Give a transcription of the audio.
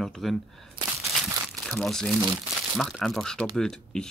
Noch drin. Kann man auch sehen und macht einfach stoppelt. Ich